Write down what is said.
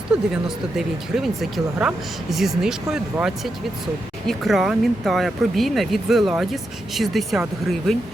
199 гривень за кілограм зі знижкою 20%. Ікра мінтая пробійна від Веладіс 60 гривень.